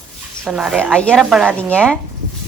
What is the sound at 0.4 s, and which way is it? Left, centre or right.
A woman's voice, centre.